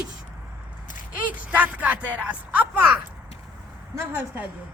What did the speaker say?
Idź, tatka teraz, opa! No chodź, Tadziu.